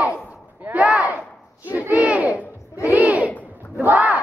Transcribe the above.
5, 4, 3, 2.